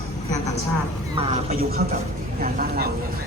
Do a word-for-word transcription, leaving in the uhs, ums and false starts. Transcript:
งานต่างชาติมาประยุกต์เข้ากับงานบ้านเราเนี่ย